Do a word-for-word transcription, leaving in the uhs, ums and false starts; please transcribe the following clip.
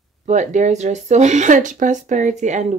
But there's just so much prosperity and